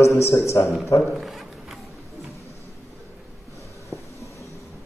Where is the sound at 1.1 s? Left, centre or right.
Centre.